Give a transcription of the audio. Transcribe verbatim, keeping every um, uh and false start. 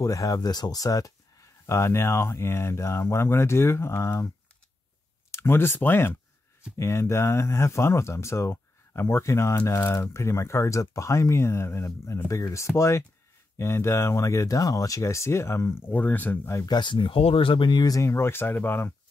Cool to have this whole set uh, now. And um, what I'm gonna do, um, I'm gonna display them and uh, have fun with them. So I'm working on uh, putting my cards up behind me in a, in a, in a bigger display. And uh, when I get it done, I'll let you guys see it. I'm ordering some, I've got some new holders I've been using. I'm really excited about them.